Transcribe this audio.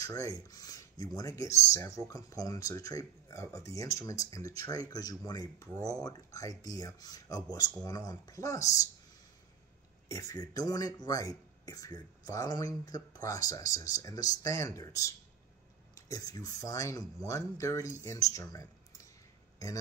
Tray. You want to get several components of the tray, of the instruments in the tray, because you want a broad idea of what's going on. Plus, if you're doing it right, if you're following the processes and the standards, if you find one dirty instrument in